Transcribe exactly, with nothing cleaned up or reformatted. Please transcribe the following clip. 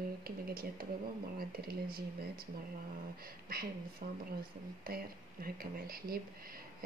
كما قالت لي الطبيبة، مرة ديري لانزيمات، مرة محمصه، مرة لسان الطير هكا مع الحليب.